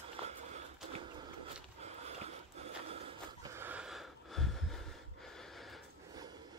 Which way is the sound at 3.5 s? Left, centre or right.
Centre.